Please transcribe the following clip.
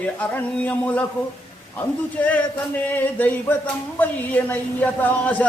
అరణ్యములకు అందుచేతనే దైవతంబయ్యనయ్యతాశ.